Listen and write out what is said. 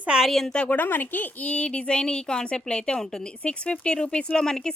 శారీ అంతా కూడా మనకి ఈ డిజైన్, ఈ కాన్సెప్ట్లో అయితే ఉంటుంది. 650 రూపీస్లో మనకి.